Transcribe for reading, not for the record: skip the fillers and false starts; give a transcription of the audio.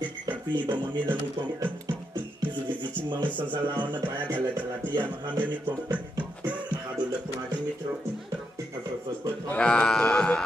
Ya.